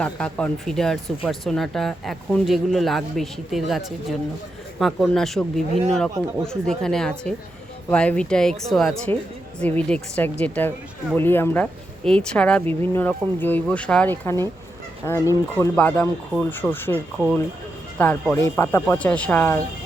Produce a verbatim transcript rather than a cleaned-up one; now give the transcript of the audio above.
কাকা, Confidor, super সোনাটা এখন যেগুলো লাগবে শীতের গাছের জন্য, মাকড়নাশক বিভিন্ন রকম ওষুধ এখানে আছে। বায়োভিটা এক্সও আছে, সিভিড এক্সট্রাক্ট যেটা বলি আমরা। এছাড়া বিভিন্ন রকম জৈব সার এখানে, নিমখোল, বাদাম খোল, সর্ষের খোল, তারপরে পাতা পচা সার।